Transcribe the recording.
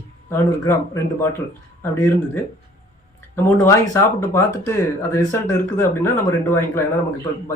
400 gram 2 பாட்டில் அப்படி இருந்தது. நம்ம ஒன்று வாங்கி சாப்பிட்டு பார்த்துட்டு அது ரிசல்ட் இருக்குது அப்படின்னா நம்ம 2 வாங்கிக்கலாம். ஏன்னா நமக்கு இப்போ